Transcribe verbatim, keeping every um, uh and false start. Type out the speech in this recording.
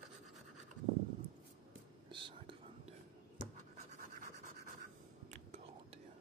cinq, vingt-deux, quarante et un.